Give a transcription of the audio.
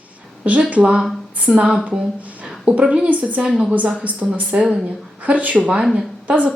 Житла, ЦНАПу, управління соціального захисту населення, харчування та